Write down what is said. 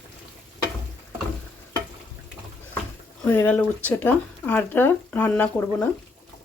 হয়ে গেল উচ্ছেটা, আরটা রান্না করব না।